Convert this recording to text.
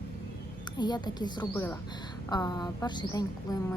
І я так і зробила. Перший день, коли ми